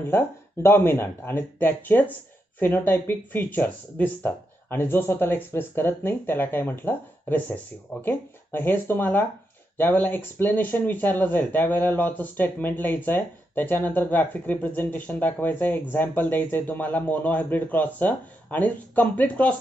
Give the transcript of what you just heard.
म्हटलं? डॉमिनंट. आणि त्याचेच फिनोटायपिक फीचर्स दिसतात आणि जो स्वतःला एक्सप्रेस करत नाही त्याला काय म्हटलं? रिसेसिव्ह. ओके, हेच तुम्हाला ज्यावेळेला एक्सप्लेनेशन विचारलं जाईल त्यावेळेला लॉचं स्टेटमेंट लिहायचं आहे, त्याच्यानंतर ग्राफिक रिप्रेझेंटेशन दाखवायचं आहे, एक्झाम्पल द्यायचं आहे तुम्हाला मोनो हायब्रिड क्रॉसचं आणि कम्प्लीट क्रॉस.